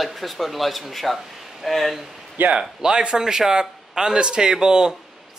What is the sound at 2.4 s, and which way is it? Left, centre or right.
Speech, right.